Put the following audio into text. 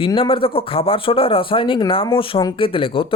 3 নম্বর দেখো, খাবার সোডা রাসায়নিক নাম ও সংকেত লেখো। উত্তর।